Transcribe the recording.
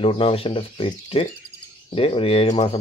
Lutino വിഷന്റെ split ഒരു 7 മാസം.